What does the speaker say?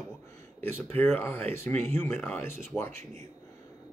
It's a pair of eyes, I mean human eyes, that's watching you.